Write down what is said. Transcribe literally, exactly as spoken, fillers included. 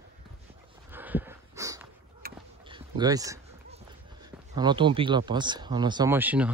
Guys, am luat-o un pic la pas, am lăsat mașina.